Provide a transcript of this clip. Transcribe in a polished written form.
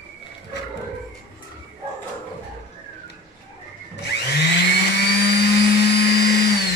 (no speech)